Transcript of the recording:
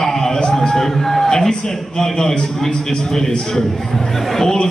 That's not true. And he said, no, it's really, it's true. All of